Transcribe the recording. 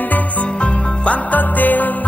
Cuánto te